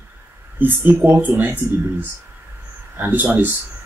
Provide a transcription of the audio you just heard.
is equal to 90 degrees, and this one is